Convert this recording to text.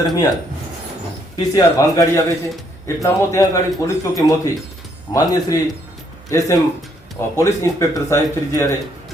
દરમિયાન PCR van ગાડી આવે છે. એટલામાં ત્યાં ગાડી પોલીસ ચોકીમાંથી માન્ય શ્રી SM police inspector સાહેબ શ્રી જ્યારે